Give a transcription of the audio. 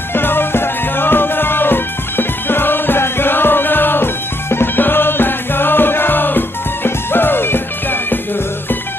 Go, Johnny, go, go. Go, Johnny, go, go. Go, Johnny, go, go. Go, Johnny, good.